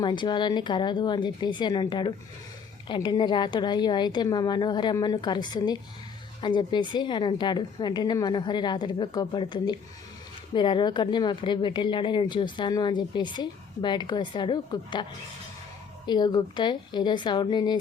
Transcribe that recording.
మంచి వాళ్ళని కరవదు అని చెప్పేసి అని అంటాడు. వెంటనే రాథోడ్ అయ్యో అయితే మా మనోహరి అమ్మను కరుస్తుంది అని చెప్పేసి అని అంటాడు. వెంటనే మనోహరి రాథోడిపై కోపడుతుంది. మీరు అరవకండి, మా ప్రియ బిడ్డలాడే నేను చూస్తాను అని చెప్పేసి బయటకు వస్తాడు గుప్తా. ఇక గుప్తా ఏదో సౌండ్.